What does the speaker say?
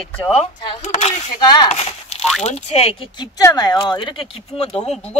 있죠. 자, 흙을 제가 원체 이렇게 깊잖아요. 이렇게 깊은 건 너무 무거워.